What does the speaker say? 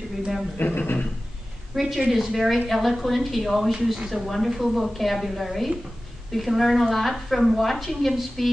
To remember. Richard is very eloquent. He always uses a wonderful vocabulary. We can learn a lot from watching him speak.